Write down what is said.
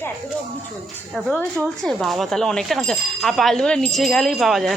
এত অবধি চলছে বাবা, তাহলে অনেকটা কাছে। আর পায়েল বলে নিচে গেলেই পাওয়া যায়।